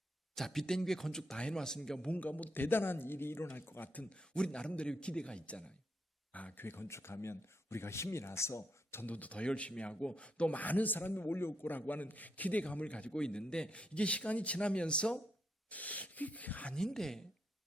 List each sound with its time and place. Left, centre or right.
0.3 s speech: centre
2.0 s speech: left
3.9 s a man's voice: left
6.6 s speech: left
9.0 s a man's voice: left
15.7 s speech: left
16.7 s speech: centre